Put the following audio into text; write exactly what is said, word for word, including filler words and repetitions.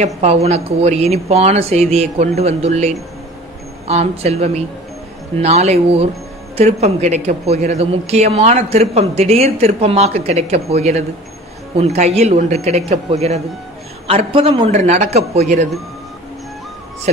அப்பா உனக்கு ஓர் இனிப்பான செய்தியை கொண்டு வந்துள்ளேன். ஆம் செல்வமே, நாளை ஓர் திருப்பம் கிடைக்கப் போகிறது. முக்கியமான திருப்பம், திடீர் திருப்பமாக கிடைக்கப் போகிறது. உன் கையில் ஒன்று கிடைக்கப் போகிறது. அற்புதம் ஒன்று நடக்கப் போகிறது.